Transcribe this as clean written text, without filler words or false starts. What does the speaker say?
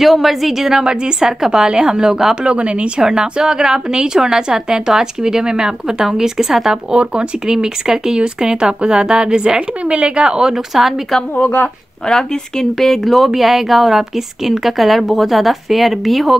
जो मर्जी जितना मर्जी सर खपा लें हम लोग, आप लोगों ने नहीं छोड़ना। सो अगर आप नहीं छोड़ना चाहते हैं तो आज की वीडियो में मैं आपको बताऊंगी इसके साथ आप और कौन सी क्रीम मिक्स करके यूज़ करें तो आपको ज़्यादा रिजल्ट भी मिलेगा और नुकसान भी कम होगा और आपकी स्किन पे ग्लो भी आएगा और आपकी स्किन का कलर बहुत ज़्यादा फेयर भी होगा।